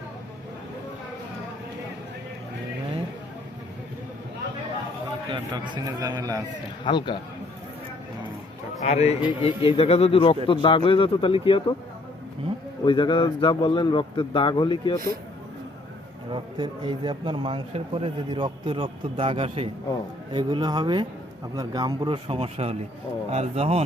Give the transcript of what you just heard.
টক্সিনের ঝামেলা আছে। হালকা। আর এই জায়গা যদি রক্ত দাগ হয়ে যেত তাহলে কি হতো? হুম? ওই জায়গা যা বললেন রক্তের দাগ হলে কি হতো? রক্তের এই যে আপনার মাংসের পরে যদি রক্ত রক্ত দাগ আসে, এগুলো হবে আপনার গামবোরোর সমস্যা হলে। আর যখন